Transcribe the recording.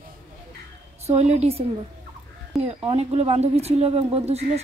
16 December. অনেকগুলো বান্ধবী ছিল এবং বন্ধু ছিল।